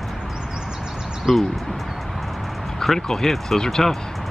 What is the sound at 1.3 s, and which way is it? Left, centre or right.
Speech, centre.